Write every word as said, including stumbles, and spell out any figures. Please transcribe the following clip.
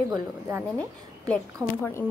গ'লোঁ, জানেনে? প্লেটফৰ্মখন।